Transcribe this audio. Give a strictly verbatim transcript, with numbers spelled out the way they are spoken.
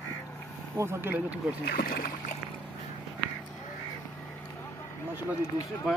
वो अग्गे ले तू कर। माशाअल्लाह जी दूसरी।